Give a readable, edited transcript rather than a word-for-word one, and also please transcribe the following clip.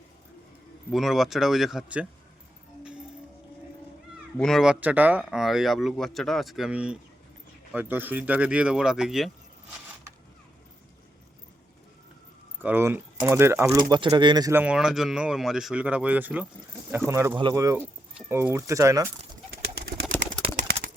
বুনোর বাচ্চাটা ওই যে খাচ্ছে। বুনোর বাচ্চাটা আর এই আবলুক বাচ্চাটা আজকে আমি হয়তো সুজিতদাকে দিয়ে দেবো রাতে গিয়ে, কারণ আমাদের আবলুক বাচ্চাটাকে এনেছিলাম ওড়ানোর জন্য, ওর মাঝে শরীর খারাপ হয়ে গেছিলো, এখন আর ভালোভাবে ও উঠতে চায় না।